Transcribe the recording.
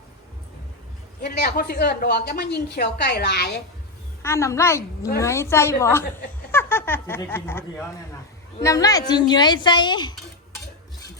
เฮ็ดแล้วเขาสิเอิ้นดอกจะมายิงเขียวไก่หลาย น้ำลายเหนื่อยใจบ่ จะได้กินคนเดียวเนี่ยนะ น้ำลายสิเหนื่อยใจ